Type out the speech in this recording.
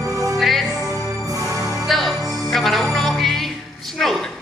3, 2. Cámara 1 y Snowden.